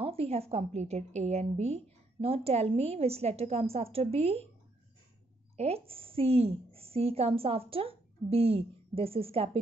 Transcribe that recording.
We have completed A and B. Now tell me which letter comes after B? It's C. C comes after B. This is capital.